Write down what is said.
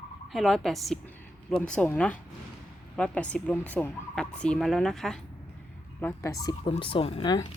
ให้180รวมส่งเนาะ180รวมส่งกัดสีมาแล้วนะคะ180รวมส่งนะ